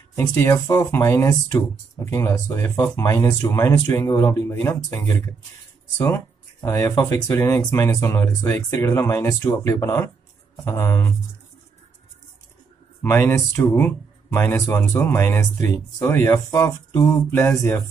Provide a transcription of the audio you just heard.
Next f of minus 2, ஓகேங்களா? So f of minus 2, minus 2 எங்கே வரும் அப்படின்னு பார்த்தீங்கன்னா, ஸோ இங்கே இருக்குது. So f of x value x minus 1 வருது. ஸோ எக்ஸ் இருக்கிறதுல minus 2 apply பண்ணால் minus 2 minus 1, so minus 3. So f of 2 plus f